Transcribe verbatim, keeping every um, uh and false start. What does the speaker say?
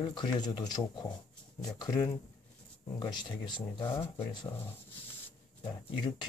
그려줘도 좋고 이제 그런 것이 되겠습니다. 그래서 이렇게.